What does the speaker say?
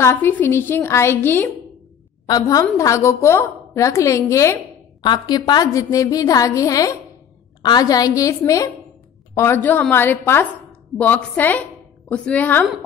काफी फिनिशिंग आएगी। अब हम धागों को रख लेंगे। आपके पास जितने भी धागे हैं आ जाएंगे इसमें। और जो हमारे पास बॉक्स है उसमें हम